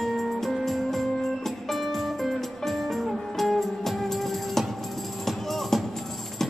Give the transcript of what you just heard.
(no speech)